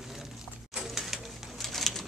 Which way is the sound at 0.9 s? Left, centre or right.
Centre.